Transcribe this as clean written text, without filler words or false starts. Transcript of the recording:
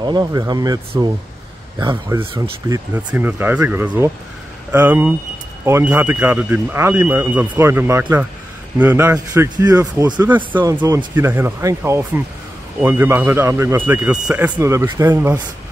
Auch noch, wir haben jetzt so, ja, heute ist schon spät, ne, 10:30 Uhr oder so. Und hatte gerade dem Ali, unserem Freund und Makler, eine Nachricht geschickt, hier, frohes Silvester und so. Und ich gehe nachher noch einkaufen und wir machen heute Abend irgendwas Leckeres zu essen oder bestellen was.